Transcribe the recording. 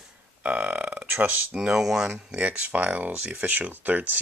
Trust No One, The X-Files, the official third